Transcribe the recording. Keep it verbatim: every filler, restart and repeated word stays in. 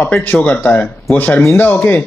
Puppet show करता है। वो शर्मिंदा होके।